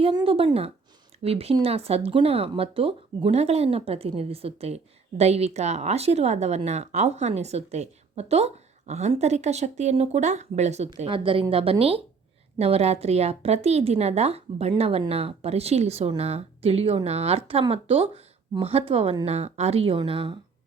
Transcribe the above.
ಪ್ರತಿಯೊಂದು ಬಣ್ಣ ವಿಭಿನ್ನ ಸದ್ಗುಣ ಮತ್ತು ಗುಣಗಳನ್ನು ಪ್ರತಿನಿಧಿಸುತ್ತೆ, ದೈವಿಕ ಆಶೀರ್ವಾದವನ್ನು ಆಹ್ವಾನಿಸುತ್ತೆ ಮತ್ತು ಆಂತರಿಕ ಶಕ್ತಿಯನ್ನು ಕೂಡ ಬೆಳೆಸುತ್ತೆ. ಆದ್ದರಿಂದ ಬನ್ನಿ, ನವರಾತ್ರಿಯ ಪ್ರತಿದಿನದ ಬಣ್ಣವನ್ನು ಪರಿಶೀಲಿಸೋಣ, ತಿಳಿಯೋಣ, ಅರ್ಥ ಮತ್ತು ಮಹತ್ವವನ್ನು ಅರಿಯೋಣ.